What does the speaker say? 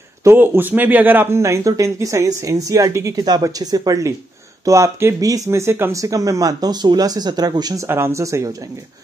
तो उसमें भी अगर आपने 9th और 10th की साइंस NCERT की किताब अच्छे से पढ़ ली तो आपके 20 में से कम से कम मैं मानता हूं 16 से 17 क्वेश्चंस आराम से सही हो जाएंगे।